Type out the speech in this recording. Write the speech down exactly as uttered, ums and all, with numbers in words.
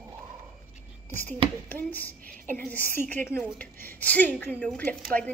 This thing opens and has a secret note. Secret note left by the